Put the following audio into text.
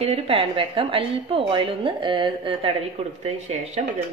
ഒരു പാൻ വെക്കാം. അല്പം ഓയിലൊന്ന് തടവി കൊടുത്തതിന് ശേഷം ഇത്.